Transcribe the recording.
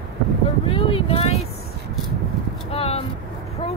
A really nice